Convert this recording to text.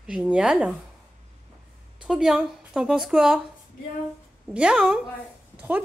Génial. Trop bien. T'en penses quoi? Bien. Bien, hein? Ouais. Trop.